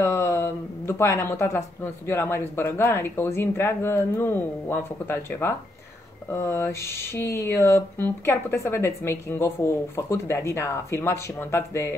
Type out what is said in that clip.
După aia ne-am mutat în studio la Marius Bărăgan, adică o zi întreagă nu am făcut altceva. Și chiar puteți să vedeți making of-ul făcut de Adina, filmat și montat de